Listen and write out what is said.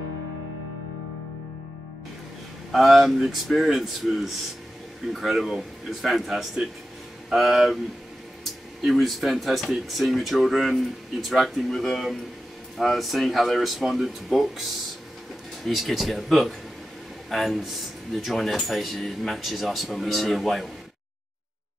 The experience was incredible. It was fantastic. It was fantastic seeing the children, interacting with them, seeing how they responded to books. These kids get a book and the joy on their faces matches us when we see a whale.